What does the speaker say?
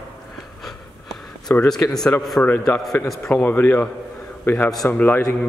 So we're just getting set up for a Doc Fitness promo video. We have some lighting.